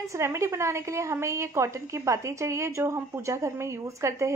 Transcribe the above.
इस रेमेडी बनाने के लिए हमें ये कॉटन की बाती चाहिए जो हम पूजा घर में यूज़ करते हैं।